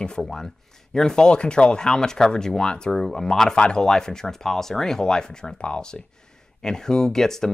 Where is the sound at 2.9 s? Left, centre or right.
Centre.